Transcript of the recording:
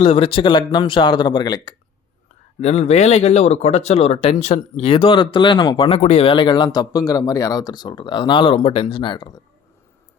விருச்சிக லக்னம் சார்ந்த நபர்களுக்கு வேலைகளில் ஒரு குடைச்சல், ஒரு டென்ஷன், ஏதோ இடத்துல நம்ம பண்ணக்கூடிய வேலைகள்லாம் தப்புங்கிற மாதிரி யாராவது ஒருத்தர் சொல்கிறது, அதனால் ரொம்ப டென்ஷன் ஆகிடுறது.